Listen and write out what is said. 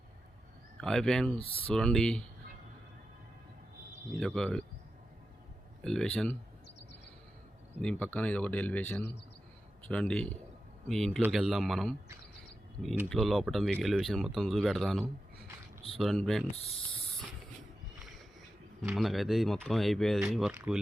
Hi friends, చూడండి, ఇది ఒక ఎలివేషన్, దీని పక్కన ఇది ఒకటి ఎలివేషన్. చూడండి, మీ ఇంట్లోకి వెళ్దాం మనం. మీ ఇంట్లో లోపల మీకు ఎలివేషన్ మొత్తం చూపెడతాను. చూడండి ఫ్రెండ్స్, మనకైతే ఇది మొత్తం అయిపోయేది వర్క్.